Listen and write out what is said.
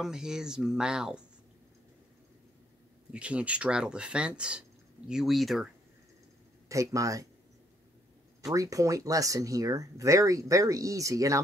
His mouth. You can't straddle the fence. You either take my 3-point lesson here, very, very easy, and